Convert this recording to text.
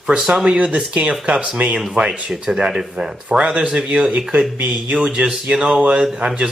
For some of you, this King of Cups may invite you to that event. For others of you, it could be you just, you know what, I'm just